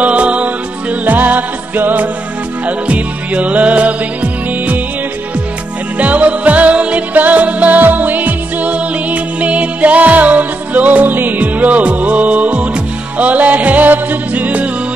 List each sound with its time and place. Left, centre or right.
0.0 s music: right
1.0 s music: right
2.9 s music: right
5.9 s music: right